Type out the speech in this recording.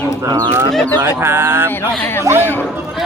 สองเรียบร้อยครับ ร้องไห้แม่